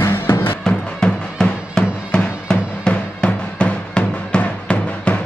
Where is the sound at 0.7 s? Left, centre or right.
Centre.